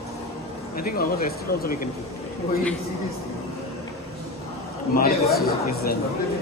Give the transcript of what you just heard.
I think our restaurant also we can keep. Maruti Suzuki Zen.